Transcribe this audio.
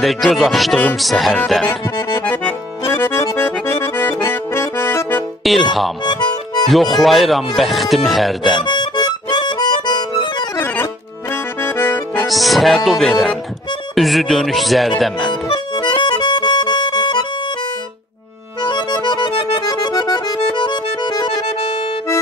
Göz açdığım səhərdən. İlham, yoxlayıram bəxtimi hərdən. Sədu verən, üzü dönük zərdə mən.